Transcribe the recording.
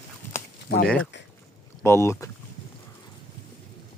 Bu ne? Ballık. Ballık.